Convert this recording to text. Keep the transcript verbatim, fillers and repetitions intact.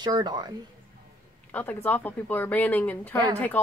Shirt on. I think it's awful people are banning and trying to Yeah. take all.